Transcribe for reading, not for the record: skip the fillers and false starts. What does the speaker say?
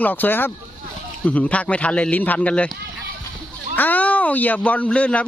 หลอกสวยครับ พากไม่ทันเลยลิ้นพันกันเลย อ้าวเหยียบบอลลื่นครับ